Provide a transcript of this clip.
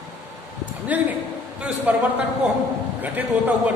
समझे कि नहीं? तो इस परिवर्तन को हम घटित होता हुआ।